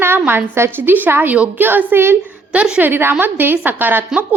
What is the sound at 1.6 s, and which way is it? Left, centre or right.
Speech, right.